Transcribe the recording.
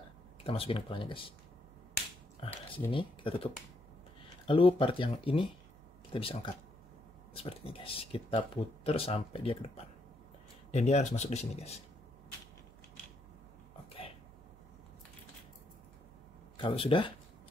Kita masukin kepalanya guys. Nah, segini kita tutup. Lalu part yang ini kita bisa angkat seperti ini guys. Kita puter sampai dia ke depan. Dan dia harus masuk di sini guys. Oke. Kalau sudah,